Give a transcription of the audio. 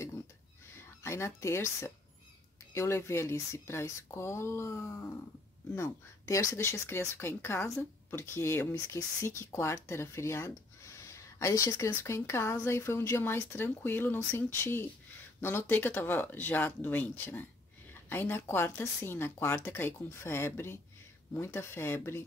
Segunda. Aí na terça, eu levei a Alice pra escola. Não, terça eu deixei as crianças ficar em casa, porque eu me esqueci que quarta era feriado. Aí deixei as crianças ficar em casa e foi um dia mais tranquilo, não senti. Não notei que eu tava já doente, né? Aí na quarta, sim, na quarta caí com febre, muita febre.